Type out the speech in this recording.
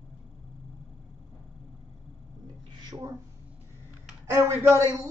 Make sure. And we've got a